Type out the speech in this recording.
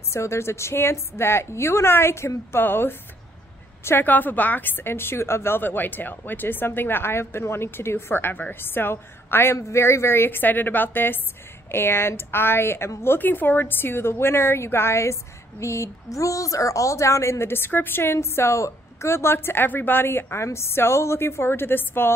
So there's a chance that you and I can both check off a box and shoot a velvet whitetail, which is something that I have been wanting to do forever. So I am very, very excited about this, and I am looking forward to the winner, you guys. The rules are all down in the description, so good luck to everybody. I'm so looking forward to this fall.